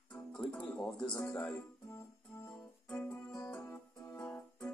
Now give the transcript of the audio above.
Klikni ovde za kraj.